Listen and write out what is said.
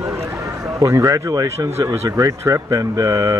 Well, congratulations. It was a great trip, and